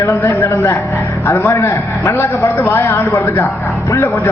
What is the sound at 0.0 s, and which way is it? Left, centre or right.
A man's voice, left.